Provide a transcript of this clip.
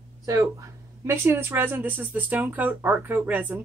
So mixing this resin, this is the Stone Coat Ardcoat resin.